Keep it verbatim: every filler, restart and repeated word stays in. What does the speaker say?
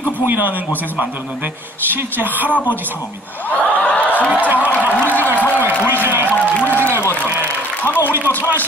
핑크퐁이라는 곳에서 만들었는데 실제 할아버지 상어입니다. 실제 할아버지 오리지널 성우예요. 오리지널 성우. 오리지널 버전. 네. 한번 우리 또 천안 씨.